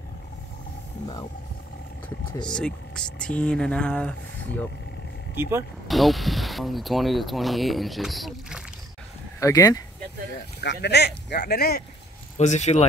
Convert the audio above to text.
About 16 and a half. Yup. Keeper? Nope. Only 20 to 28 inches. Again? Yeah. Got the net. Got the net. What does it feel like?